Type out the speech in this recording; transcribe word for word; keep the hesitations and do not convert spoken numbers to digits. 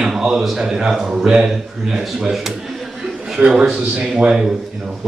All of us had to have a red crew neck sweatshirt. Sure, it works the same way with, you know,